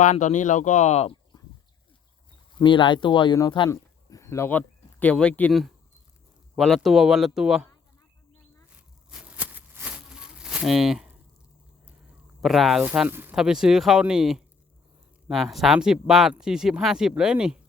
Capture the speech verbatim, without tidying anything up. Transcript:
บ้านตอนนี้เราก็ มีหลายตัวอยู่นะท่าน เราก็เก็บไว้กิน วันละตัววันละตัว นี่ ปลาทุกท่าน ถ้าไปซื้อเข้านี่ นะสามสิบบาทสี่สิบห้าสิบเลยนี่